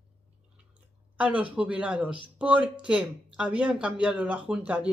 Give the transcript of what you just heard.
A los jubilados, porque habían cambiado la junta.